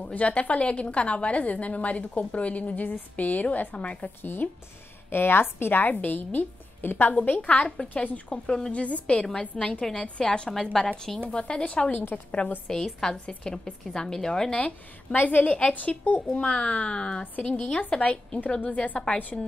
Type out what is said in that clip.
Eu já até falei aqui no canal várias vezes, né? Meu marido comprou ele no desespero, essa marca aqui. É Aspirar Baby. Ele pagou bem caro porque a gente comprou no desespero, mas na internet você acha mais baratinho. Vou até deixar o link aqui pra vocês, caso vocês queiram pesquisar melhor, né? Mas ele é tipo uma seringuinha, você vai introduzir essa parte.